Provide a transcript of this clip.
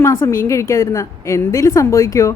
മാസം മീൻ കഴിക്കാതിരുന്ന എന്തെങ്കിലും സംഭവിക്കുമോ?